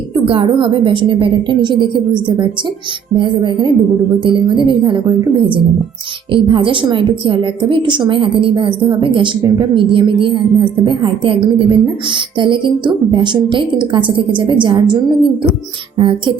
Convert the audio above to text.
একটু গাঢ় হবে বেসনের ব্যাটারটা, নিচে দেখে বুঝতে পারছেন। ব্যাস, এবার এখানে ডুবো ডুবো তেলের মধ্যে বেশ ভালো করে একটু ভেজে নেব। এই ভাজার সময় একটু খেয়াল রাখতে হবে, একটু সময় হাতে নিয়ে ভাজতে হবে। গ্যাসের ফ্লেমটা মিডিয়ামে দিয়ে ভাজতে হবে, হাইতে একদমই দেবেন না, তাহলে কিন্তু বেসনটাই কিন্তু কাঁচা থেকে যাবে, যার জন্য কিন্তু খেতে।